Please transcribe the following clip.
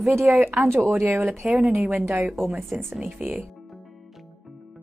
Video and your audio will appear in a new window almost instantly for you.